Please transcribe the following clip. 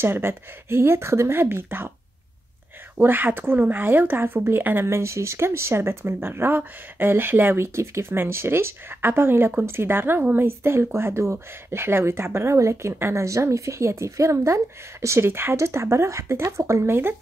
الشربات هي تخدمها بيدها، وراح تكونوا معايا وتعرفوا بلي أنا ما نشريش كامل الشربات من برا. الحلاوي كيف كيف ما نشريش، à part الا كنت في دارنا هما يستهلكوا هادو الحلاوي تاع برا، ولكن أنا jamais في حياتي في رمضان شريت حاجة تاع برا وحطيتها فوق الميده.